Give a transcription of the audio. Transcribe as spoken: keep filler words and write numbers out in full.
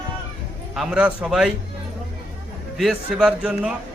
আমরা সবাই দেশ সেবার জন্য।